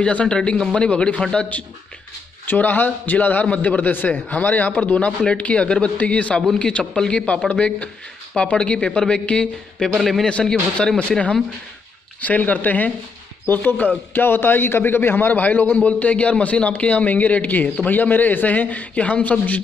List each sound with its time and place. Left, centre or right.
0.0 s speech: left
2.4 s a man's voice: left